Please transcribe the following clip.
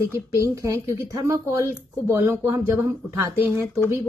देखिए पिंक है, क्योंकि थर्माकोल को बॉलों को हम जब हम उठाते हैं तो भी।